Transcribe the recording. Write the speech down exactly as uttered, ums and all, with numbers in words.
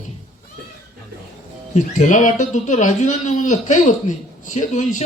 हे त्याला वाटत होतं राजूनांना म्हणलं काही होत नाही, शे दोनशे.